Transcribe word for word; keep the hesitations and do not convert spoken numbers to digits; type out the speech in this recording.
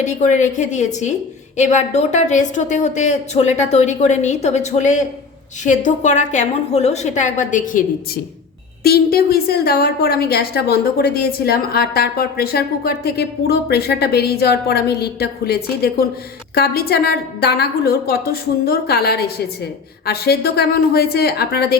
Ready করে রেখে দিয়েছি। এবার ডোটা রেস্ট হতে হতে ছোলেটা তৈরি করে নিই। তবে ছোলে সেদ্ধ করা কেমন হলো সেটা একবার দেখিয়ে দিচ্ছি। তিনটে হুইসেল দেওয়ার পর আমি গ্যাসটা বন্ধ করে দিয়েছিলাম, আর তারপর প্রেশার কুকার থেকে পুরো প্রেশারটা বেরিয়ে যাওয়ার পর আমি লিডটা খুলেছি। দেখুন কাবলি চানার দানাগুলোর কত সুন্দর কালার এসেছে, আর সেদ্ধ কেমন হয়েছে আপনারা।